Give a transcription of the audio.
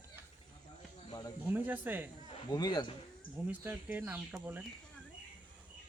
ভূমিজ আছে? ভূমিজ আছে। ভূমিজটাকে নামটা বলেন।